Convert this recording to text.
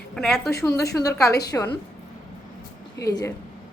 মানে এত সুন্দর সুন্দর কালেকশন। এই যে।